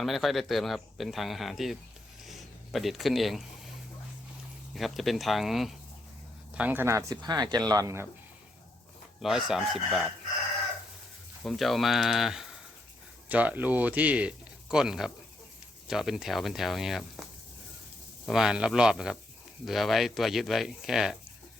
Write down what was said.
ไม่ได้ค่อยได้เติมครับ เป็นถังอาหารที่ ประดิษฐ์ขึ้นเอง นะครับ จะเป็นถังขนาด 15 แกลลอนครับ 130 บาท ผมจะเอามา เจาะรูที่ก้นครับ เจาะเป็นแถวเป็นแถวอย่างนี้ครับ ประมาณรอบๆนะครับ เหลือไว้ตัวยึดไว้แค่